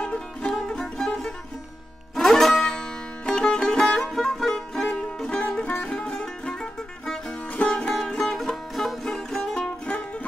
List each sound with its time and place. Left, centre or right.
0.0 s music: left
4.9 s music: left
9.8 s music: left